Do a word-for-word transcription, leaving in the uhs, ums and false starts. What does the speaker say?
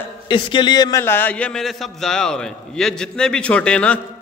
इसके लिए मैं लाया, ये मेरे सब ज़ाया हो रहे हैं, ये जितने भी छोटे हैं ना।